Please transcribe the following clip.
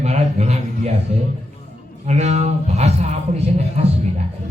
મહારાજ ઘણા વિદ્યા છે અને ભાષા આપણી છે ને હાસવી રાખવી.